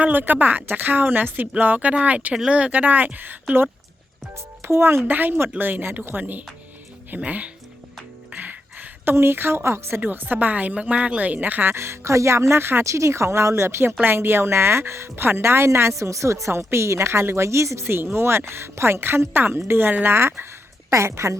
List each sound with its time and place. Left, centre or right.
0.0 s speech: right
4.6 s a woman's voice: right
5.0 s a woman's voice: right
8.3 s a sound: right
9.1 s a woman's voice: right
10.0 s speech: right
11.2 s speech: right
11.7 s a woman's voice: right
12.8 s a woman's voice: right
14.0 s a woman's voice: right
17.8 s a woman's voice: right
20.9 s a woman's voice: right